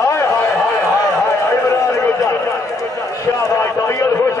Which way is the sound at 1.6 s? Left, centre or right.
Left.